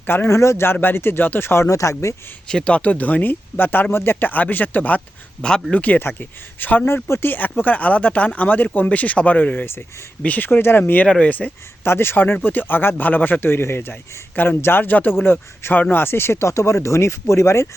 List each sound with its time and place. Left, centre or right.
0.0 s a man's voice: left
0.3 s speech: left
2.5 s speech: centre
6.8 s speech: left
11.0 s speech: centre; by 17.7 s left